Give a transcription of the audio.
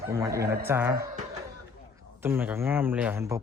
ผมมาเองนะจ๊ะ ต้นไม้ก็งามแล้ว เห็นบ่